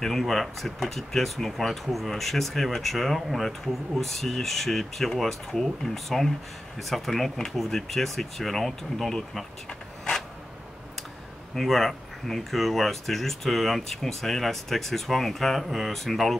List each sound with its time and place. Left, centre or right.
0.0 s speech: centre
11.5 s speech: centre